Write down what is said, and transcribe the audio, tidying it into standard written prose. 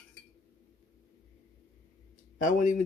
I won't even.